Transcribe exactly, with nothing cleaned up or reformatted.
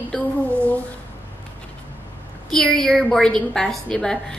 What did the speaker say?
To tear your boarding pass, di ba?